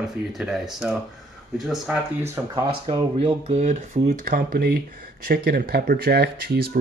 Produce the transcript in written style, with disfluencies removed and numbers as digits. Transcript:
For you today. So we just got these from Costco, Real Good Food Company, chicken and pepperjack cheese